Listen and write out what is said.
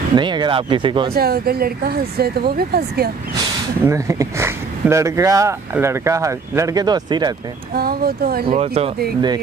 नहीं, अगर आप किसी को अच्छा, अगर लड़का हंस जाए तो वो भी फंस गया? नहीं, लड़के तो हंसते ही रहते हैं। हाँ, वो तो हर लड़की को देख।